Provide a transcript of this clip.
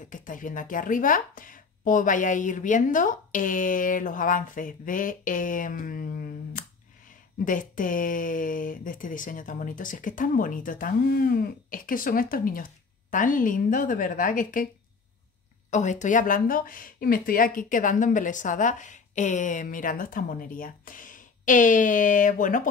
Que estáis viendo aquí arriba, pues vais a ir viendo los avances de este diseño tan bonito. Si es que es tan bonito, es que son estos niños tan lindos, de verdad, que es que os estoy hablando y me estoy aquí quedando embelesada mirando esta monería. Bueno,